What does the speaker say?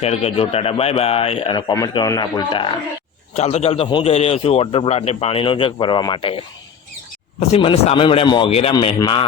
Share કરજો. Tata, bye bye અને comment કરવાનું ના ભૂલતા. ચાલતો ચાલતો હું જઈ રહ્યો છું વોટર પ્લાન્ટને પાણીનો જગ ભરવા માટે. પછી મને સામે મળ્યા મોગેરા મહેમાન.